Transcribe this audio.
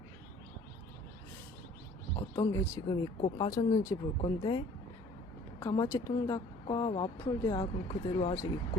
어떤 게 지금 있고 빠졌는지 볼 건데, 가마치 통닭과 와플 대학은 그대로 아직 있고.